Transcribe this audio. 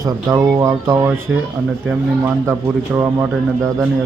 શ્રદ્ધાળુઓ આવતા હોય છે અને તેમની માનતા પૂરી કરવા માટે અને દાદાની.